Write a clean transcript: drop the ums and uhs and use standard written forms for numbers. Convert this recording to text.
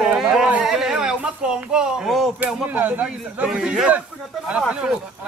Elewa ya umakongo. Oh, pia umakongo.